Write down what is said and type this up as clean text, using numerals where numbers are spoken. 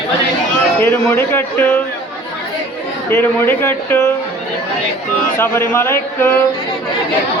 ఇరుముడి కట్టు, ఇరుముడి కట్టు, శబరిమల ఎక్కు.